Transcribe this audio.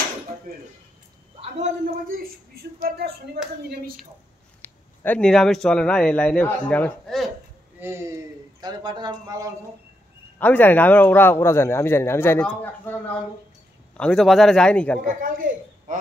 আমি ওই জন্য বলছি বৃহস্পতিবারটা শনিবারটা নিরামিষ খাও। এই নিরামিষ চলে না এই লাইনে, নিরামিষ। আমি জানি না, ওরা জানে, আমি জানি না, আমি জানি তো, আমি তো বাজারে যাইনি কালকে। কালকে।